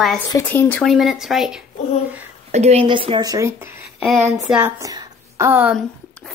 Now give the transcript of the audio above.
Last 15, 20 minutes, right? Mm-hmm. Doing this nursery. And so,